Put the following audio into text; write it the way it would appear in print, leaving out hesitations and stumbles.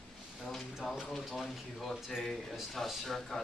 El hidalgo Don Quijote está cerca.